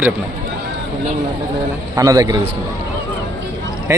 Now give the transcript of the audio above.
చెప్పిన అన్న దగ్గర తీసుకుంటాం.